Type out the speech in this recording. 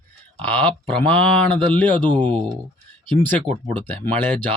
ಆ ಪ್ರಮಾಣದಲ್ಲಿ ಅದು ಹಿಂಸೆ ಕೊಟ್ಬಿಡುತ್ತೆ ಮಳೆ.